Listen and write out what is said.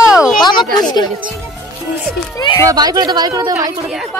বাবা পুচকে বাই করে দাও, বাই করে দাও, বাই করে দাও।